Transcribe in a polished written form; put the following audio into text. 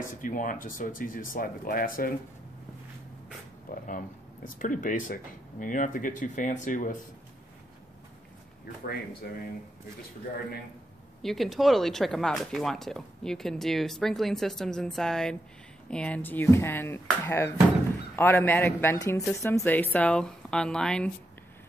If you want, just so it's easy to slide the glass in. But it's pretty basic. I mean, you don't have to get too fancy with your frames. I mean, they're just for gardening. You can totally trick them out if you want to. You can do sprinkling systems inside, and you can have automatic venting systems they sell online.